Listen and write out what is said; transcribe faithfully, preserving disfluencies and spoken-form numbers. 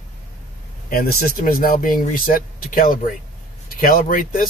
And the system is now being reset to calibrate. To calibrate this,